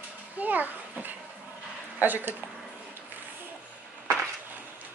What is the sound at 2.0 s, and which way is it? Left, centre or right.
Speech, right.